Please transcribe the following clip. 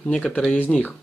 Некоторые из них.